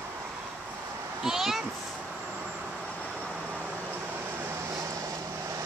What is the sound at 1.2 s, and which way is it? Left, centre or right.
Speech, centre.